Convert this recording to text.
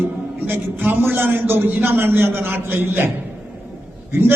இன்றைக்கு தமிழன் என்ற ஒரு இனம் அந்த நாட்டில் இல்லை.